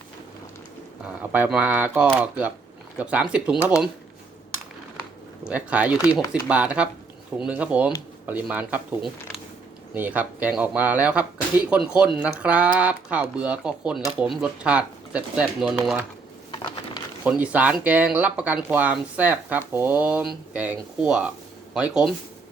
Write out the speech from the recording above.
เอาไปมาก็เกือบ 30 ถุงครับผม ลุงแอ๊กขายอยู่ที่ 60 บาทนะครับ ถุงหนึ่งครับผม ปริมาณครับถุง นี่ครับ แกงออกมาแล้วครับกะทิข้นๆนะครับ ข้าวเบือก็ข้นครับผม รสชาติแซ่บๆนัวๆคนอีสานแกงรับประกันความแซ่บครับผม แกงคั่วหอยขม